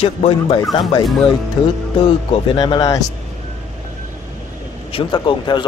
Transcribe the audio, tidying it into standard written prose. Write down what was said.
Chiếc Boeing 787-10 thứ tư của Vietnam Airlines. Chúng ta cùng theo dõi.